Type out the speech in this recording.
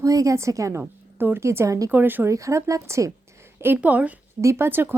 হয়ে গেছে কেন? তোর কি জার্নি করে শরীর খারাপ লাগছে? এরপর দীপা যখন